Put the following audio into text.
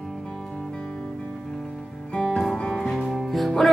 Wanna